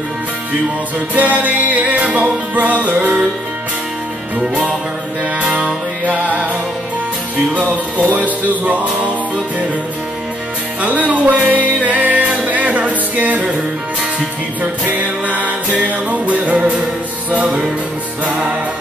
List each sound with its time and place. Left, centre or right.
1.1 s music: right
4.4 s music: right
5.4 s music: right
10.8 s music: right
14.6 s music: right